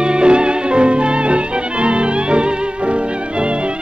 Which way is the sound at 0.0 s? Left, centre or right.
Right.